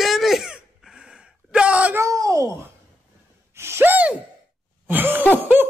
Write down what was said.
Didn't he? Doggone. Shit.